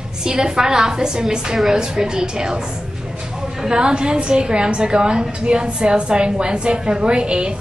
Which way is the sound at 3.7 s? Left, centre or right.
Right.